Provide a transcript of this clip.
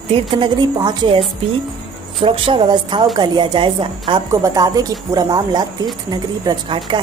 तीर्थनगरी पहुंचे एसपी, सुरक्षा व्यवस्थाओं का लिया जायजा। आपको बता दें कि पूरा मामला तीर्थनगरी ब्रजघाट का